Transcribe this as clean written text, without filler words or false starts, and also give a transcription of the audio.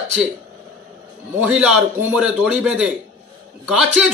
যাচ্ছে মহিলার কোমরে দড়ি বেঁধে গাছে।